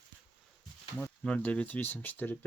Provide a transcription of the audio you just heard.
098 45.